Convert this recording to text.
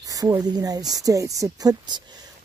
for the United States. It put